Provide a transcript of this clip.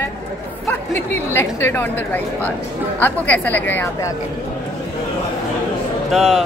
Finally landed on the right path. आपको कैसा लग रहा है यहाँ पे आके? The